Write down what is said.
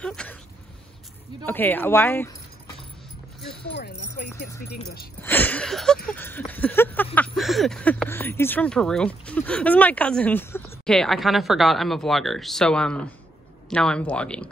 Okay, why? You're foreign, that's why you can't speak English. He's from Peru. This is my cousin. Okay, I kind of forgot I'm a vlogger, so now I'm vlogging.